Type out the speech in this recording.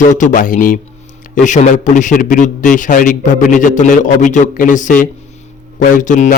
যৌথ বাহিনী। এ সময় পুলিশের বিরুদ্ধে শারীরিকভাবে নির্যাতনের অভিযোগ এনেছে কয়েকজন।